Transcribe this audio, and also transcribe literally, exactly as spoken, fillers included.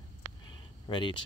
Ready to